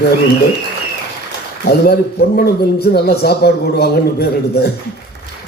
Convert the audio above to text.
பேர் உண்டு. அது மாதிரி பொன்மனம் ஃபிலிம்ஸு நல்லா சாப்பாடு போடுவாங்கன்னு பேர் எடுத்தேன்.